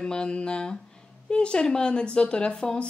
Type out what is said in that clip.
Germana. E Germana, diz Dr. Afonso.